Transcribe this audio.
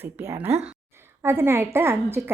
റെസിപ്പിയാണ്. അതിനായിട്ട് 5